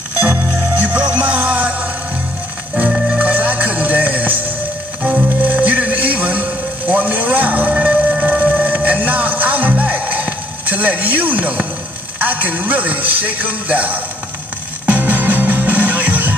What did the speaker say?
You broke my heart 'cause I couldn't dance. You didn't even want me around. And now I'm back to let you know I can really shake 'em down.